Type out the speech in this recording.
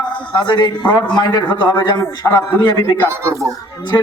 তাদের এই broad minded হতে হবে যে আমি সারা দুনিয়া ব্যাপী কাজ করব।